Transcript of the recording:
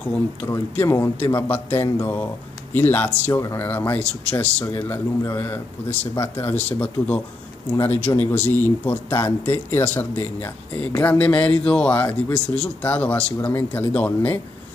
contro il Piemonte, ma battendo il Lazio, che non era mai successo che l'Umbria potesse battere, avesse battuto una regione così importante, e la Sardegna. E grande merito di questo risultato va sicuramente alle donne.